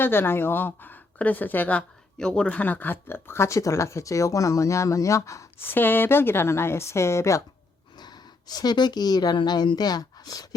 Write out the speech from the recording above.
하잖아요. 그래서 제가 요거를 하나 같이 달락했죠. 요거는 뭐냐면요, 새벽이라는 아이, 새벽이라는 아이인데.